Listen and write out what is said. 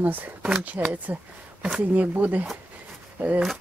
У нас получается последние годы.